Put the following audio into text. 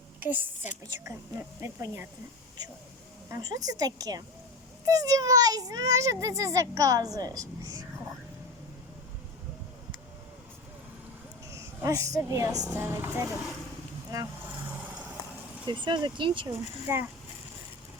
Якась цепочка. Ну, непонятно. Що? А що це таке? Ти здіваєшся, ну на що ти це заказуєш? Хух. Можеш собі оставити, бери. На. Ти все закінчила? Да.